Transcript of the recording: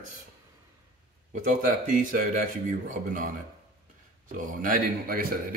Without that piece, I would actually be rubbing on it. So, and I didn't, like I said, I